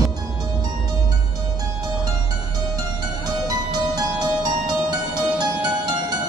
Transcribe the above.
(no speech)